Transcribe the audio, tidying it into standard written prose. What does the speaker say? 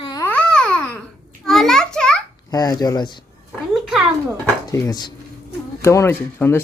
হ্যাঁ, জল আছে। হ্যাঁ, জল আছে। আমি খাবো। ঠিক আছে। কেমন হয়েছে সন্দেশ?